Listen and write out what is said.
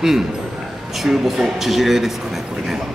うん。中細縮れですかね、これね。